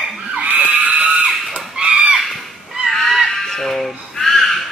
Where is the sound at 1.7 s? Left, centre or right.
Right.